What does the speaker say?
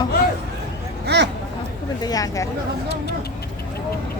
คือเป็นตะยานแท้